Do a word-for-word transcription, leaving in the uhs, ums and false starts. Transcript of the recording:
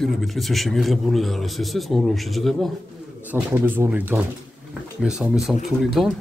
პრინციპში მიღებული არის ეს ეს ნორმებში ჯდება საქვაბე ზონიდან მესამე სართულიდან.